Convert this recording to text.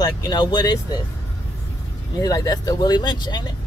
Like, you know, what is this? And he's like, that's the Willie Lynch, ain't it?